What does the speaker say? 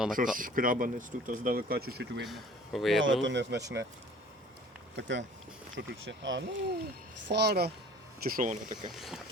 Що ж шкрябанець тут здалека чуть-чуть видно. Видно. Ну, але то незначне. Таке, що тут ще? А, ну, фара. Чи що воно таке?